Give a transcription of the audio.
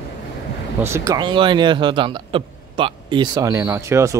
我是刚刚列车长的212年了，7月25。